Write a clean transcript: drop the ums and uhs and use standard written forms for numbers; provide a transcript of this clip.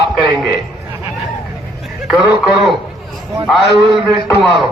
करेंगे. करो करो, I will be tomorrow.